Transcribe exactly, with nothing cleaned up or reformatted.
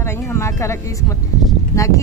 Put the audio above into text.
Makaraki.